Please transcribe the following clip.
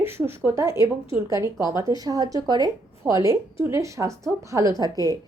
শুষ্কতা এবং চুলকানি কমাতে সাহায্য করে, ফলে চুলের স্বাস্থ্য ভালো থাকে।